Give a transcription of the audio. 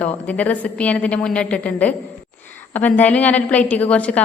ഇതിന്റെ റെസിപ്പി ഞാൻ ഇതിന്റെ മുന്നേ ഇട്ടിട്ടുണ്ട്. അപ്പോൾ എന്തായാലും ഞാനൊരു പ്ലേറ്റിലേക്ക് കുറച്ച്